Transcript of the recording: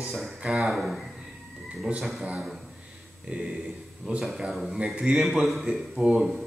Sacaron, porque lo sacaron, lo sacaron. Me escriben por